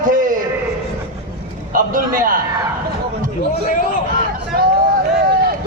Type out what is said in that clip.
थे अब्दुल मियाँ।